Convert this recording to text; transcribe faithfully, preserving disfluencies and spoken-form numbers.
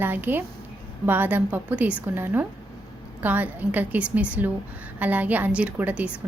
అలాగే బాదం పప్పు తీసుకున్నాను. కా ఇంకా కిస్మిస్లు, అలాగే అంజీర్ కూడా తీసుకున్నాను.